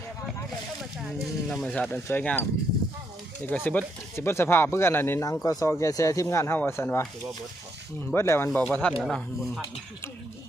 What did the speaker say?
ธรรมชาติอันสวยงาม นี่ก็สิเบิดสภาพเพื่อนอันนี้ นั่งก็ซอแกแซทีมงานเฮาว่าซั่นว่า สิบ่เบิด เบิดแล้วมันบอกบ่ทันแล้วเนาะ